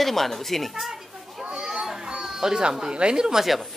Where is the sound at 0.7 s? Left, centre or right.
Centre.